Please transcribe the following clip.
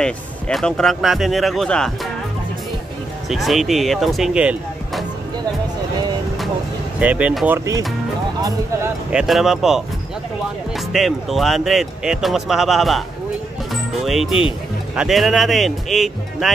Etong crank natin ni Ragusa, 680. Etong single, 740. Ito naman po, stem, 200. Etong mas mahaba-haba, 280. Kadena natin, 8, 9.